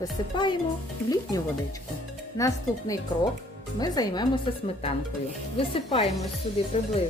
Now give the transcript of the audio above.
Висипаємо в літню водичку. Наступний крок: ми займемося сметанкою. Висипаємо сюди приблизно.